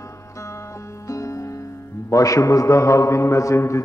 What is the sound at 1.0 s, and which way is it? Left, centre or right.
Music, left.